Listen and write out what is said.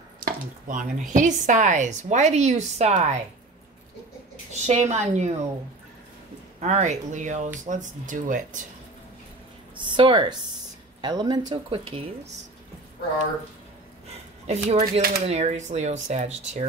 Long and he sighs. Why do you sigh? Shame on you. All right, Leos, let's do it. Source, Elemental Quickies. Rawr. If you are dealing with an Aries, Leo, Sagittarius.